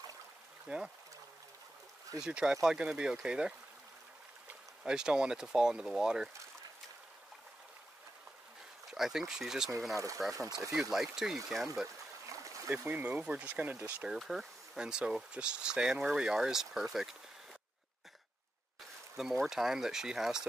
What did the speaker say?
Yeah. Is your tripod going to be okay there? I just don't want it to fall into the water. I think she's just moving out of preference. If you'd like to, you can, but if we move, we're just going to disturb her. And so just staying where we are is perfect. The more time that she has to